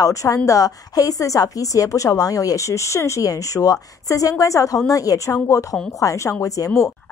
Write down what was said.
穿的黑色小皮鞋，不少网友也是甚是眼熟。此前关晓彤呢也穿过同款上过节目。